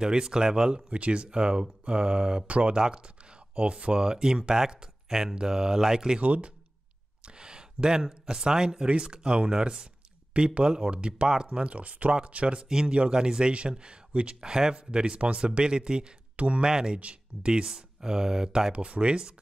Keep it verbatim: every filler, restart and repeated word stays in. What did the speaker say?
The risk level, which is a, a product of uh, impact and uh, likelihood. Then assign risk owners, people or departments or structures in the organization which have the responsibility to manage this uh, type of risk.